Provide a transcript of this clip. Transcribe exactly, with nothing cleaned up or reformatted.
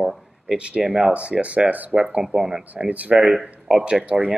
H T M L, C S S, web components, and it's very object-oriented.